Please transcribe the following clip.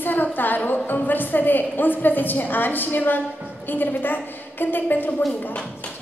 Rotaru, în vârstă de 11 ani, și ne va interpreta Cântec pentru bunica.